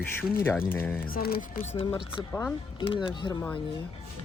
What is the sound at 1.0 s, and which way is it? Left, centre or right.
Speech, left.